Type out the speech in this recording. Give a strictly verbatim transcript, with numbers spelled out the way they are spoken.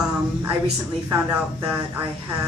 Um, I recently found out that I have.